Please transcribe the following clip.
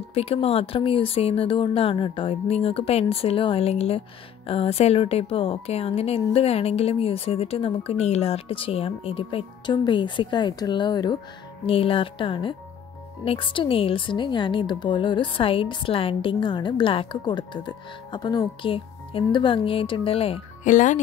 പിക്ക് മാത്രം യൂസ് ചെയ്യുന്നത് കൊണ്ടാണ് കേട്ടോ. ഇത് നിങ്ങൾക്ക് പെൻസിലോ അല്ലെങ്കിൽ സെല്ലോ ടേപ്പോ ഒക്കെ അങ്ങനെ എന്ത് വേണമെങ്കിലും യൂസ് ചെയ്തിട്ട് നമുക്ക് നെയിൽ ആർട്ട് ചെയ്യാം. ഇതിപ്പോൾ ഏറ്റവും ബേസിക് ആയിട്ടുള്ള ഒരു നെയിൽ ആർട്ടാണ്. നെക്സ്റ്റ് നെയിൽസിന് ഞാൻ ഇതുപോലെ ഒരു സൈഡ് സ്ലാൻഡിങ് ആണ് ബ്ലാക്ക് കൊടുത്തത്. അപ്പോൾ നോക്കിയേ എന്ത് ഭംഗിയായിട്ടുണ്ടല്ലേ. എല്ലാ